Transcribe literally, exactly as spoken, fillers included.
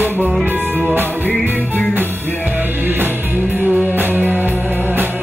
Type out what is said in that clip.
Ilman sua niin tyhjää tyhjää.